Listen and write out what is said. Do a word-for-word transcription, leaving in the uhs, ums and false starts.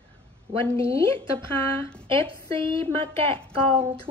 วันนี้จะพา เอฟ ซี มาแกะกล่อง